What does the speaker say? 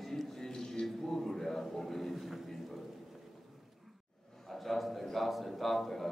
Și pururea pomeniți iubitori. Această casă Tatăl.